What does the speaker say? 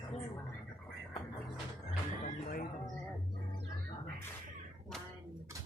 Tambay ba?